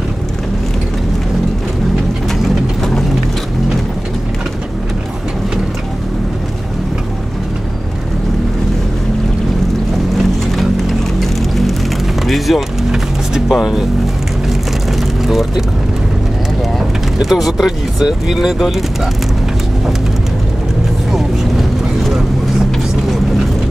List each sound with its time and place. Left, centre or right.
2.4 s mechanisms: centre
11.1 s music: centre
12.3 s vehicle: centre
15.2 s vehicle: centre
16.7 s speech: centre
21.1 s boat: centre